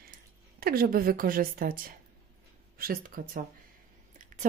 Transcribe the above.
Tak, żeby wykorzystać wszystko, co